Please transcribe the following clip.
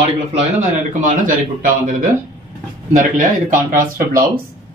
பாடிக்குள்ள ஃபுல்லாகவே இந்த மாதிரி நெருக்கமான ஜரி புட்டா வந்துருது. இந்த இருக்கு இல்லையா, இது கான்ட்ராஸ்ட் பிளவுஸ்.